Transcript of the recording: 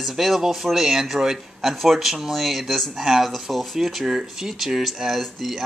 Is available for the Android. Unfortunately, it doesn't have the full features as the